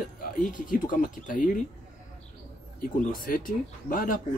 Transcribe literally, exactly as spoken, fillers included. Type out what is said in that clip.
Hiki kitu kama kitairi iko ndo setting. Baada hapo.